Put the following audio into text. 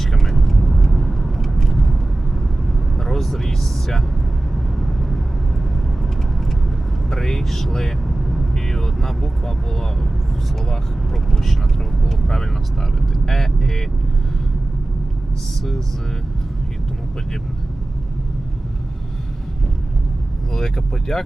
Розрісся. Прийшли. І одна буква була в словах пропущена, треба було правильно ставити. Е, І, С, З і тому подібне. Велика подяка.